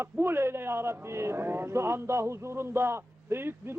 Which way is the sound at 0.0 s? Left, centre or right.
Right.